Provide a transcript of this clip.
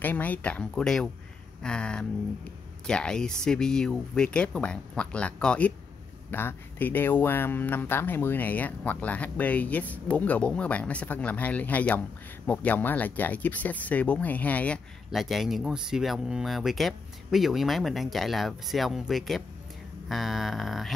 Cái máy trạm của Dell chạy CPU V các bạn, hoặc là Core X đó. Thì Dell 5820 này á, hoặc là HP Z4G4 các bạn, nó sẽ phân làm hai dòng. Một dòng á, là chạy chipset C422 á, là chạy những con Xeon V. Ví dụ như máy mình đang chạy là Xeon V.